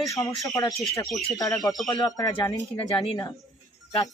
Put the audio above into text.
সমস্যা করার চেষ্টা করছে তারা। গতকালও আপনারা জানেন কিনা জানি না, রাত।